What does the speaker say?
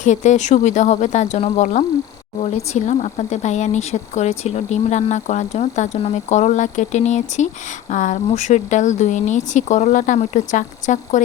খেতে সুবিধা হবে, তার জন্য বলেছিলাম। আপনাদের ভাইয়া নিষেধ করেছিল ডিম রান্না করার জন্য, তার জন্য আমি করলা কেটে নিয়েছি আর মুসুর ডাল ধুয়ে নিয়েছি। করলাটা আমি একটু চাক চাক করে।